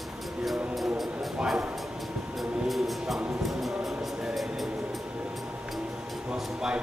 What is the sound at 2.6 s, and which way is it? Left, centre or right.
Music, centre.